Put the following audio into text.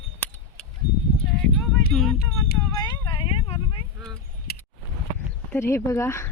तर हे बघा.